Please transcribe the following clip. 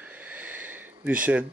Dus.